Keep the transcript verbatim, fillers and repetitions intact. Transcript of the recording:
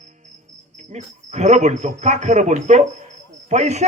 मी खरं बोलतो. का खरं बोलतो? पैसे.